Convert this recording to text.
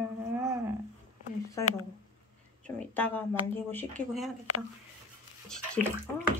좀 있어요. 좀 이따가 말리고 씻기고 해야겠다. 지지배.